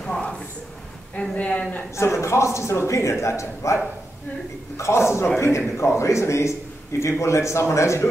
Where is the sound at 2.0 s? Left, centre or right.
Left.